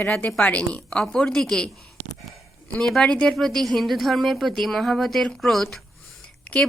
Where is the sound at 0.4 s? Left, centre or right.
Left.